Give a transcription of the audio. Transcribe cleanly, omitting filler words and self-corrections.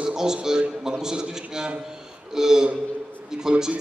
Ausreichend. Man muss jetzt nicht mehr die Qualität.